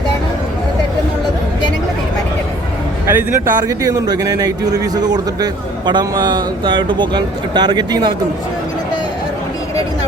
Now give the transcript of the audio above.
എന്താണ് തെറ്റെന്നുള്ളത് ജനങ്ങൾ തീരുമാനിക്കട്ടെ. അല്ല, ഇതിനെ ടാർഗറ്റ് ചെയ്യുന്നുണ്ടോ? ഇങ്ങനെ നെഗറ്റീവ് റിവ്യൂസ് ഒക്കെ കൊടുത്തിട്ട് പടം താഴോട്ട് പോക്കാൻ ടാർഗറ്റിങ് നടക്കുന്നു. ഇങ്ങനത്തെ ഡീഗ്രേഡിങ്.